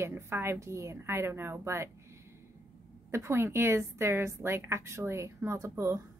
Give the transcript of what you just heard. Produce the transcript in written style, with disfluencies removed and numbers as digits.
and 5D and I don't know, but the point is there's like actually multiple